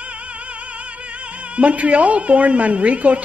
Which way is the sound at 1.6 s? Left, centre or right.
Right.